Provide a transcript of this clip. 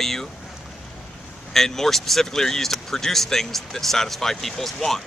And more specifically are used to produce things that satisfy people's wants.